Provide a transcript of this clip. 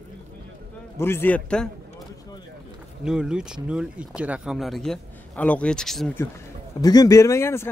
107 03 02 raqamlariga aloqaga chiqishingiz mumkin. Bugun bermaganingiz.